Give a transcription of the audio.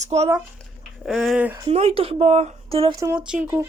Składa. No i to chyba tyle w tym odcinku.